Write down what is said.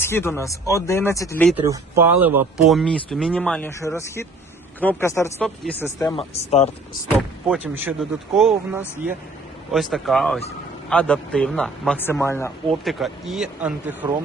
Розхід у нас 11 літрів палива по місту. Мінімальніший розхід, кнопка старт-стоп і система старт-стоп. Потім ще додатково в нас є ось така ось адаптивна максимальна оптика і антихром.